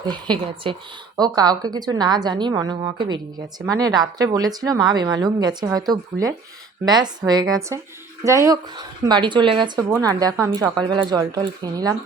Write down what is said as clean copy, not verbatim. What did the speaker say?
হয়ে গেছে। ও কাউকে কিছু না জানিয়ে মর্নিং ওয়াকে বেরিয়ে গেছে। মানে রাত্রে বলেছিল মা বেমালুম গেছে হয়তো ভুলে, ব্যাস হয়ে গেছে। যাই হোক, বাড়ি চলে গেছে বোন। আর দেখো আমি সকালবেলা জল টল খেয়ে নিলাম।